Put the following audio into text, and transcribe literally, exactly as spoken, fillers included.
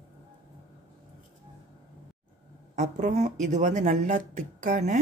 அப்புறம் இது வந்து நல்லா திக்கான.